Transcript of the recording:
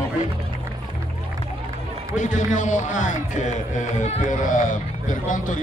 Poi chiamiamo anche per quanto riguarda.